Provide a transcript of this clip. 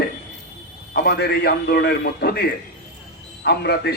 আমাদের এই আন্দোলনের মধ্য দিয়ে আমরা।